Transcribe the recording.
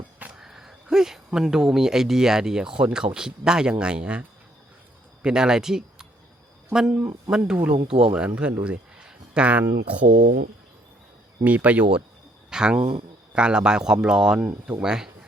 เฮ้ยมันดูมีไอเดียดีอะคนเขาคิดได้ยังไงฮะ เป็นอะไรที่ มันดูลงตัวเหมือนกันเพื่อนดูสิ การโค้ง มีประโยชน์ทั้งการระบายความร้อนถูกไหม